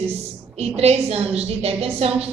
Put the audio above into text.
E 3 anos de detenção.